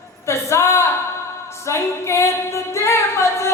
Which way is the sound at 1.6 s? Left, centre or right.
Left.